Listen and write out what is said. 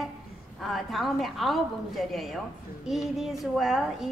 다음에 아홉 음절이에요. It is well.